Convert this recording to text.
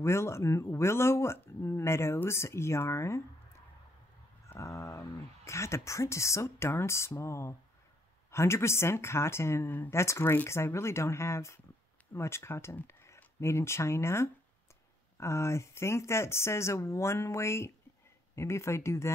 Willow Meadows yarn. God, the print is so darn small. 100% cotton. That's great because I really don't have much cotton. Made in China. I think that says a one weight. Maybe if I do that.